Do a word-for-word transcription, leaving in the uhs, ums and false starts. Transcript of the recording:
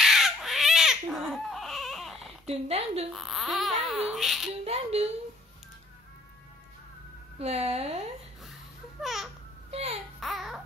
Dung dang dung, dung dang dung, dung dang dung. Lah.